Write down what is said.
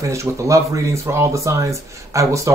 Finish with the love readings for all the signs. I will start.